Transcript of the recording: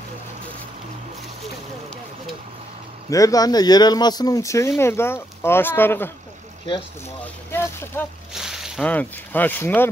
Nerede anne? Yer elmasının şeyi nerede? Ağaçları. Kestim ağacını. Kestik ha. Ha şunlar.